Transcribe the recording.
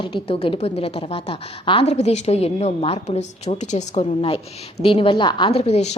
మెజారిటీతో గెలుపొందిన తర్వాత ఆంధ్రప్రదేశ్లో ఎన్నో మార్పులు చోటు చేసుకోనున్నాయి. దీనివల్ల ఆంధ్రప్రదేశ్.